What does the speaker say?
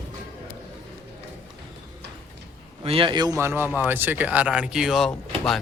અહીંયા એવું માનવામાં આવે છે કે આ રાણકી વાવ.